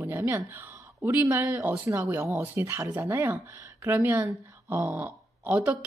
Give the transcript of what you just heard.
뭐냐면 우리말 어순하고 영어 어순이 다르잖아요. 그러면 어떻게